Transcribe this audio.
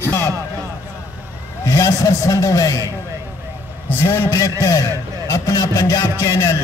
Yasir Sandhu भाई, zone tractor, अपना Punjab channel.